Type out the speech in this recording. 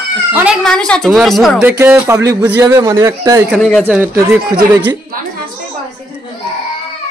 অনেক মানুষ আছে। তোমার মুখ দেখে পাবলিক বুঝে যাবে মানে একটা এখানে গেছে। আমি একটু এদিকে খুঁজে দেখি।